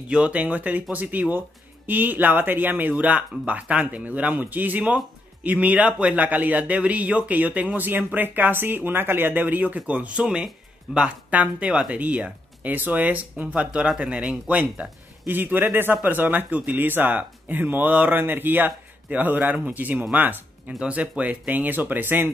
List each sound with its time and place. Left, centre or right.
0.1 s speech: centre
11.1 s speech: right